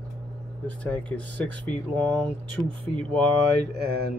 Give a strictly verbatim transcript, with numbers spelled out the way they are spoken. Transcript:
This tank is six feet long, two feet wide, and